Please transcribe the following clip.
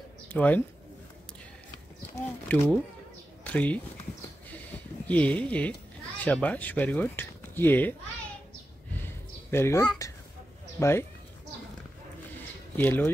1 2 3, ये शाबाश, very good, ये very good, bye. ये लो।